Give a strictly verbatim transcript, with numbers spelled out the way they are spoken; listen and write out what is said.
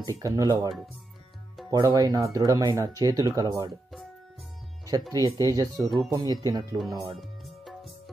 కన్నులవాడు, పొడవైన దృఢమైన చేతులు కలవాడు, క్షత్రియ తేజస్సు రూపం ఎత్తినట్లు ఉన్నవాడు.